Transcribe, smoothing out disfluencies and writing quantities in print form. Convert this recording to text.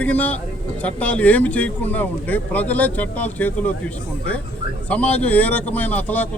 జరిగిన చట్టాలు ఏమి చేయకుండా ఉంటే, ప్రజలే చట్టాలు చేతిలో తీసుకుంటే సమాజం ఏ రకమైన.